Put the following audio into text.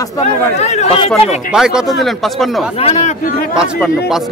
55। ভাই কত দিলেন? 55। 55, 5।